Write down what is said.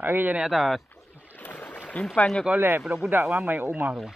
Hari je naik atas. Simpan je kolek budak-budak ramai kat rumah tu.